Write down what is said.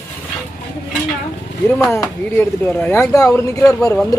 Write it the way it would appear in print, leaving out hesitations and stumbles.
இருமா, வீடியோ எடுத்துட்டு வர்றேன். எனக்கு தான் அவர் நிற்கிறார் பாரு, வந்து.